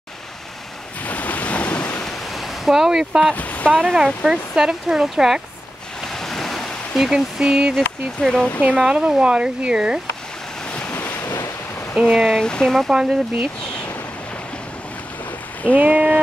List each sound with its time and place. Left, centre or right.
1.0 s waves: left
2.0 s waves: centre
3.3 s speech: left
3.9 s speech: centre
6.1 s a sound: centre
7.1 s speech: centre
8.2 s speech: centre
8.6 s speech: centre
10.9 s waves: left
11.9 s speech: centre
12.4 s speech: centre
12.9 s speech: centre
15.6 s speech: right